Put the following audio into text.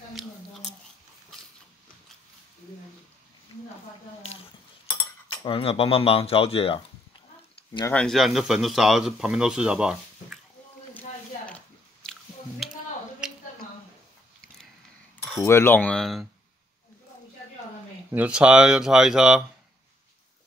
啊，你来帮帮忙，小姐啊！你来看一下，你的粉都洒到这旁边都是，好不好？不会弄啊！你就擦，要擦一擦。